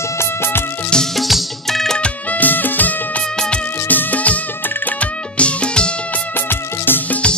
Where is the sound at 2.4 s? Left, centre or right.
Left.